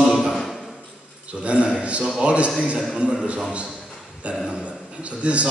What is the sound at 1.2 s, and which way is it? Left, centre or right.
A man's voice, right.